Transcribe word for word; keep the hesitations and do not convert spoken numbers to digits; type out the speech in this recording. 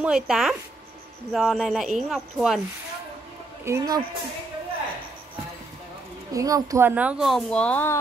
mười tám. Giò này là Ý Ngọc Thuần. Ý Ngọc Ý Ngọc Thuần nó gồm có.